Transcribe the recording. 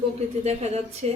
প্রকৃতি দেখা যাচ্ছে।